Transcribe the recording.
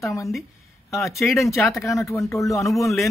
మంది చేయడం చేతకానటువంటి వాళ్ళు, అనుభవం లేని.